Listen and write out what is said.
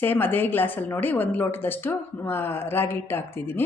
Same ಅದೇ ಗ್ಲಾಸಲ್ಲಿ ನೋಡಿ ಒಂದು ಲೋಟದಷ್ಟು ರಾಗಿ ಹಿಟ್ಟು ಹಾಕ್ತಿದ್ದೀನಿ.